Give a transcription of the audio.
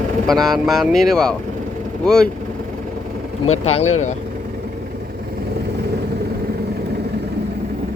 ประมาณนี้หรือเปล่า เว้ย เมิดทางเร็วเหรอ